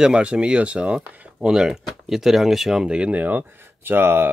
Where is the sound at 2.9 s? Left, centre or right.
Right.